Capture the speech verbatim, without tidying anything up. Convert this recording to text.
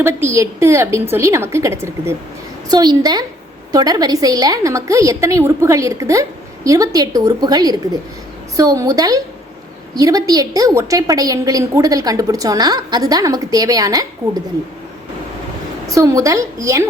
இருபத்தி எட்டு அப்படின்னு சொல்லி நமக்கு கிடச்சிருக்குது. ஸோ இந்த தொடர் வரிசையில் நமக்கு எத்தனை உறுப்புகள் இருக்குது? இருபத்தி எட்டு உறுப்புகள் இருக்குது. ஸோ முதல் இருபத்தி எட்டு ஒற்றைப்படை எண்களின் கூடுதல் கண்டுபிடிச்சோன்னா அதுதான் நமக்கு தேவையான கூடுதல். ஸோ முதல் என்.